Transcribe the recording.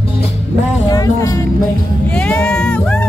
Man of me. Yeah! Woo!